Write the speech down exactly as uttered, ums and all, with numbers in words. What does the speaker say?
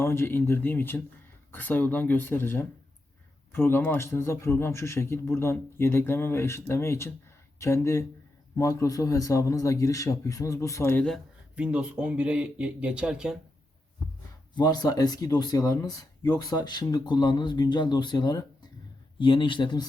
Önce indirdiğim için kısa yoldan göstereceğim. Programı açtığınızda program şu şekil. Buradan yedekleme ve eşitleme için kendi Microsoft hesabınızla giriş yapıyorsunuz. Bu sayede Windows on bire geçerken varsa eski dosyalarınız, yoksa şimdi kullandığınız güncel dosyaları yeni işletim